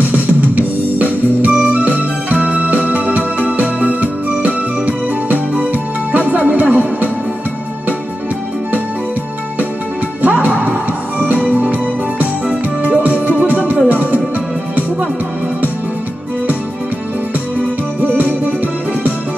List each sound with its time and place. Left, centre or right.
0.1 s music: right
10.2 s music: right
17.6 s music: right